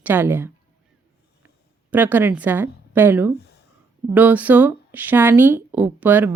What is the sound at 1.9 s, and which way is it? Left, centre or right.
Speech, centre.